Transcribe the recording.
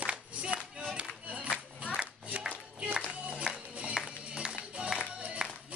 Señorita, yo quiero.